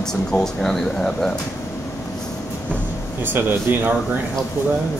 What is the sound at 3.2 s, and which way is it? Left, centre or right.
Speech, right.